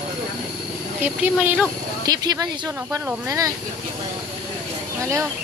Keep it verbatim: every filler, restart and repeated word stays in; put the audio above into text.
ทิพย์ทิพย์มาดิลูกทิพย์ทิพย์มาสิส่วนของเพื่อนหลมเลยนะ มาเร็ว